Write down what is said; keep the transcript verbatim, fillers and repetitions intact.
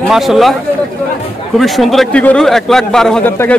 মাশাআল্লাহ, খুবই সুন্দর একটি গরু, এক লাখ বারো হাজার টাকায়।